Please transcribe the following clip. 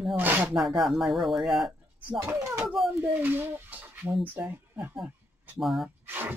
No, I have not gotten my ruler yet. It's not my Amazon day yet. Wednesday. Tomorrow.